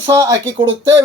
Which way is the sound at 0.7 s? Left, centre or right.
Right.